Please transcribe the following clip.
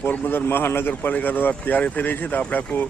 પોરબંદર મહાનગરપાલિકા દ્વારા તૈયારી થઈ રહી છે. તો આપણે આખું.